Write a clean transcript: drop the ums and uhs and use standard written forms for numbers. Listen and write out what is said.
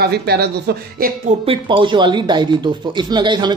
काफी प्यारा दोस्तों एक पॉकेट पाउच वाली डायरी दोस्तों। इसमें गाइस हमें।